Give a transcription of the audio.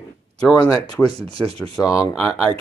Throw in that Twisted Sister song. I